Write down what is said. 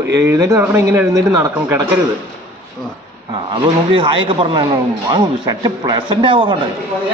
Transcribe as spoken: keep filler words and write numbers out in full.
എഴുന്നേറ്റ് നടക്കണം, ഇങ്ങനെ എഴുന്നേറ്റ് നടക്കണം, കിടക്കരുത്. ആ, അപ്പോൾ നോക്കി ഹായൊക്കെ പറഞ്ഞ സെറ്റ് പ്ലസന്റ് ആവും അങ്ങോട്ട്.